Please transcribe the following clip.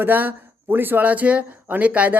બધા પોલીસવાળા છે અને કાયદા.